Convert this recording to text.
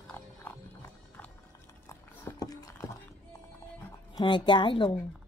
Hai cái luôn.